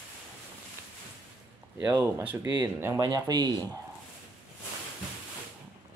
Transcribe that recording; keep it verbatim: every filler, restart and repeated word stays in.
Yo, masukin yang banyak, Vi.